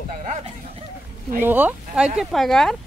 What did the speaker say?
Está gratis. No, hay que pagar.